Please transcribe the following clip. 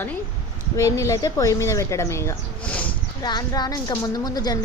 అని వేడి నీళ్ళు అయితే పొయ్యి మీద పెట్టడమే. ఇక రాను రాను ఇంకా ముందు ముందు.